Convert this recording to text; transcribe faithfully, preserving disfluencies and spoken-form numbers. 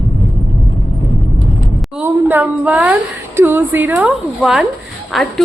Room number two zero one R.